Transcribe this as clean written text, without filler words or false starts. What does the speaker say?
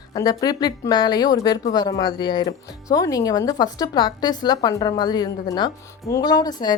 அந்த ப்ரீப்ளீட் மேலேயே ஒரு வெறுப்பு வர மாதிரி ஆயிரும். ஸோ நீங்கள் வந்து ஃபஸ்ட்டு ப்ராக்டிஸில் பண்ணுற மாதிரி இருந்ததுன்னா உங்களோட